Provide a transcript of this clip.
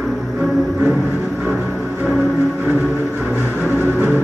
(no speech)